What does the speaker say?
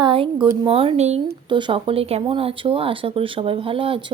Hi, good morning. তো সকলে কেমন আছো? আশা করি সবাই ভালো আছো।